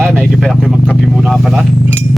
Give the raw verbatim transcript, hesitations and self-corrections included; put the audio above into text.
Ay, maigi pa ako magkape muna pala.